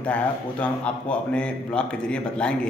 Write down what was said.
है वो तो हम आपको अपने ब्लॉग के जरिए बतलाएंगे।